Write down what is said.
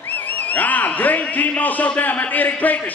Ja, Dream Team also there met Erik Peters.